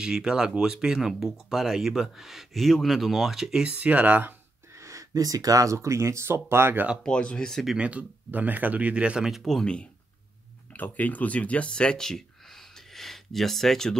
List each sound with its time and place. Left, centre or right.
0.0 s speech: centre
3.6 s speech: right
4.7 s speech: right
7.0 s speech: centre
7.8 s speech: right
9.3 s speech: centre
10.7 s speech: left; by 13.9 s centre